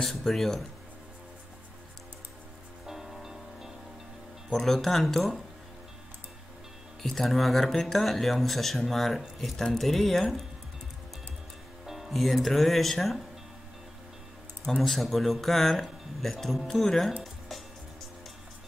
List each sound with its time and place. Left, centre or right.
0.0 s speech: centre
2.9 s music: centre
4.5 s speech: centre
7.0 s speech: centre
11.8 s speech: centre
14.8 s speech: centre